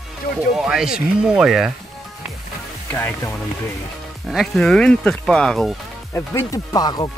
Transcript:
Oh, hij is mooi, hè? Kijk dan wat een beest. Een echte winterparel. Een winterparel.